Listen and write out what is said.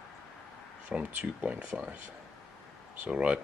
from 2.5. So right